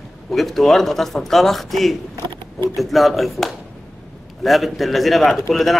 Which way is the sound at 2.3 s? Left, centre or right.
Left.